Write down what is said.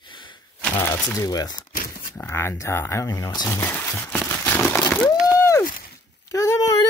To do with. And I don't even know what's in here. Woo! Good morning!